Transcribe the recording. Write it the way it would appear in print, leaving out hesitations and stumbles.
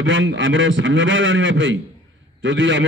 ଏବଂ ଆମର ସାମ୍ୟବାଦ ଆଣିବା ପାଇଁ ଯଦି ଆମ।